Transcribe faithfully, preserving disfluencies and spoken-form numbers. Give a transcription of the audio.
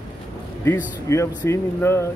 This you have seen in the.